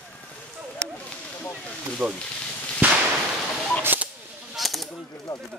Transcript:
Pierdoli.